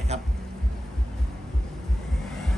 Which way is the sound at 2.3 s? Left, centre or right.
Centre.